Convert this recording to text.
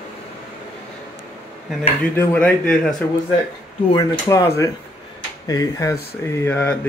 And if you did what I did, I said, what's that door in the closet? It has a the